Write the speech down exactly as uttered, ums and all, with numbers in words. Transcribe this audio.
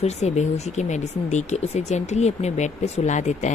फिर से बेहोशी की मेडिसिन दे के उसे जेंटली अपने बेड पे सुला देता है।